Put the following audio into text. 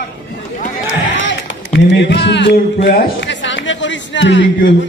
নেমে একটি সুন্দর প্রয়াস, ফিল্ডিংটিও।